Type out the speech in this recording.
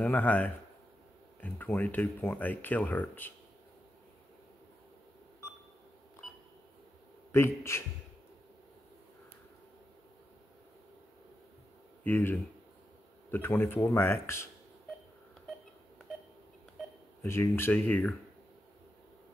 And a half and 22.8 kilohertz. Beach using the 24 Max, as you can see here.